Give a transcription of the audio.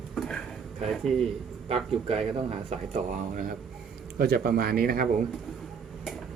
ใครที่ปลั๊กอยู่ไกลก็ต้องหาสายต่อเอานะครับ ก็จะประมาณนี้นะครับผม